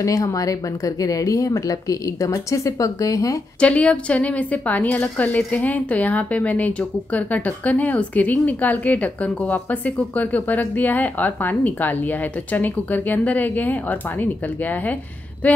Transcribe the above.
चने हमारे बन करके रेडी है, मतलब कि एकदम अच्छे से पक गए हैं। चलिए अब चने में से पानी अलग कर लेते हैं। तो यहाँ पे मैंने जो कुकर का ढक्कन है उसकी रिंग निकाल के ढक्कन को वापस से कुकर के ऊपर रख दिया है और पानी निकाल लिया है। तो चने कुकर के अंदर रह गए हैं और पानी निकल गया है। तो